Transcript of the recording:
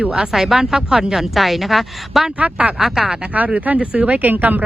อยู่อาศัยบ้านพักผ่อนหย่อนใจนะคะ บ้านพักตากอากาศนะคะ หรือท่านจะซื้อไว้เก็งกำไร